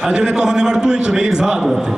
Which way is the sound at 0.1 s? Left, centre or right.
Centre.